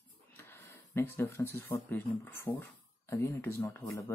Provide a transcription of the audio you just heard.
Next reference is for page number 4. Again it is not available.